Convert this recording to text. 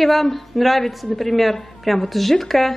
Вам нравится, например, прям вот жидкое.